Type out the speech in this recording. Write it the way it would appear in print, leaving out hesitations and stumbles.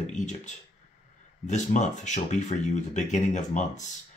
Of Egypt. This month shall be for you the beginning of months.